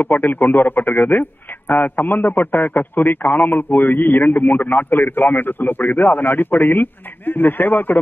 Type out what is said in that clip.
கட்டுப்பாட்டில் கொண்டு வரப்பட்டிருக்கிறது. சம்பந்தப்பட்ட கஸ்தூரி காணாமல் போய் 2-3 நாட்கள் இருக்கலாம் என்று சொல்லப்படுகிறது. அதன் அடிப்படையில் இந்த சேவா.